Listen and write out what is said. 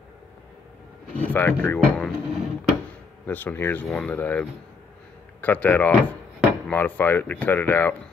Factory one. This one here is one that I cut that off, modified it to cut it out.